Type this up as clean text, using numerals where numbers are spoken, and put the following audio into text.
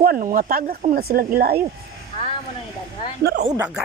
Kuan mga taga ka man na sila ilayo. Ah, mo nang idaghan. Naro daghan.